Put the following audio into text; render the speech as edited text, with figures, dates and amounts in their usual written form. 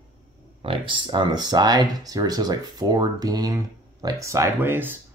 Like on the side, see where it says like forward beam, like sideways?